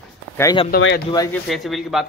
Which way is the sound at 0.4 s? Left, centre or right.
Centre.